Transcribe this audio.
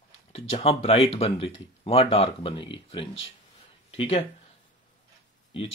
तो जहां ब्राइट बन रही थी वहां डार्क बनेगी फ्रिंज, ठीक है। ये।